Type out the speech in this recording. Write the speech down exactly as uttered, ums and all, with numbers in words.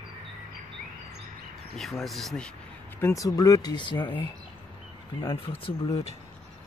Ich weiß es nicht. Ich bin zu blöd dieses Jahr, ey. Ich bin einfach zu blöd.